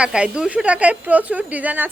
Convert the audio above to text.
টাকায়, 200 টাকায় প্রচুর ডিজাইন।